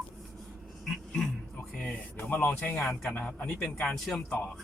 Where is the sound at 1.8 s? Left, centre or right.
Centre.